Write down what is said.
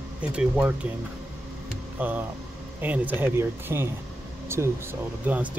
If it working, and it's a heavier can too, so the gun still.